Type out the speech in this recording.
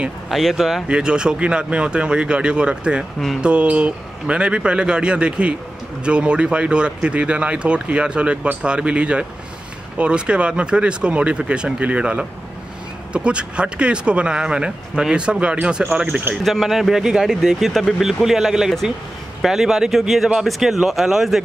ये तो है, ये जो शौकीन आदमी होते हैं वही गाड़ियों को रखते हैं। तो मैंने भी पहले गाड़ियाँ देखी जो मॉडिफाइड हो रखी थी, then I thought कि यार चलो एक बार थार भी ली जाए, और उसके बाद में फिर इसको मॉडिफिकेशन के लिए डाला। तो कुछ हटके इसको बनाया मैंने ताकि सब गाड़ियों से अलग दिखाई। जब मैंने भैया की गाड़ी देखी तभी बिल्कुल ही अलग अलग ऐसी पहली बार ही, क्योंकि ये जब आप इसके अलॉयज देखो।